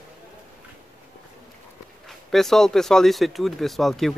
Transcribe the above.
Pessoal, isso é tudo, pessoal, que eu